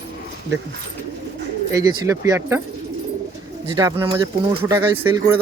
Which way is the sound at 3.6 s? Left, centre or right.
Centre.